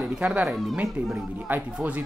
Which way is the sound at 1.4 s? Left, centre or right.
Right.